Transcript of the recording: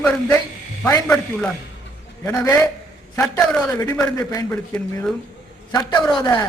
மருந்தை பயன்படுத்தியுள்ளார்கள். எனவே சட்டவிரோத வெடிமருந்தை பயன்படுத்திய மீதும் சட்டவிரோத